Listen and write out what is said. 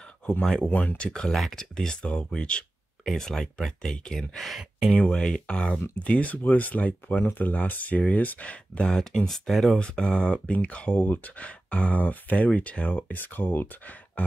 who might want to collect this doll, which is like breathtaking. Anyway, this was like one of the last series that instead of being called Fairy Tale, is called